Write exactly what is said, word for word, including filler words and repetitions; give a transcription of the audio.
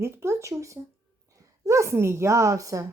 Відплачуся. Засміявся.